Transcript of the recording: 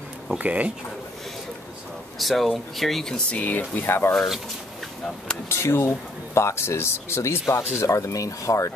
Okay. So here you can see we have our two boxes. So these boxes are the main heart.